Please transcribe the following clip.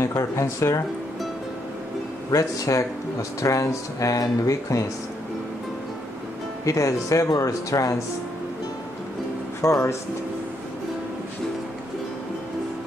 Pencil. Let's check strengths and weakness. It has several strengths. First,